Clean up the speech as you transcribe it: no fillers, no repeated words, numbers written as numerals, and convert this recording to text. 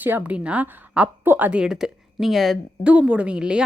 அப்படின்னா அப்போது அதை எடுத்து நீங்கள் தூபம் போடுவீங்க இல்லையா?